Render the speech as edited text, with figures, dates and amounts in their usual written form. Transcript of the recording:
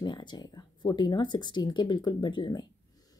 में आ जाएगा, 14 और 16 के बिल्कुल मिडल में।